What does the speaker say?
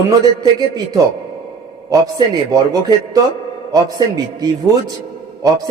অন্যদের থেকে পৃথক? অপশন এ বর্গক্ষেত্র, অপশন বি ত্রিভুজ, অপশন